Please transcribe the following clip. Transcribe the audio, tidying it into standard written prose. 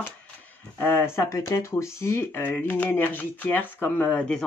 Ça peut être aussi une énergie tierce comme des